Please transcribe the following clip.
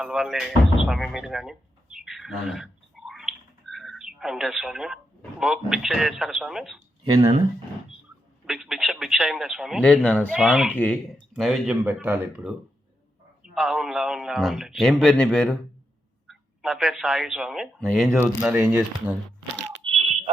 కలవాలి స్వామి మీరు కానీ. నాన్న. అంతే స్వామి. భిక్ష చేశారు స్వామి? ఏం నాన్న? భిక్ష అయిందా స్వామి? లేదు నాన్న, స్వామికి నైవేద్యం పెట్టాలి ఇప్పుడు. అవును అవును. నాన్న, ఏం పేరు నీ పేరు? నా పేరు సాయి స్వామి. ఏం చదువుతున్నారు, ఏం చేస్తున్నారు?